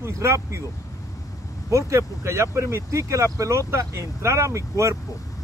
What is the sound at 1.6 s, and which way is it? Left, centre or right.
Speech, right.